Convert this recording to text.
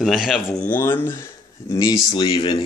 And I have one knee sleeve in